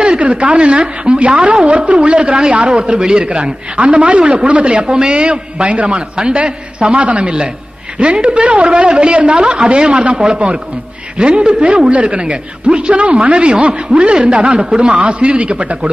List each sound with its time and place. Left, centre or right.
0.2 s a woman's voice: right
3.7 s a man's voice: right